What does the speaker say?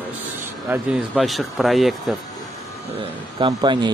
Один из больших проектов компании.